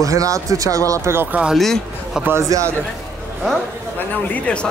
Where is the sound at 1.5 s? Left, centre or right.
Centre.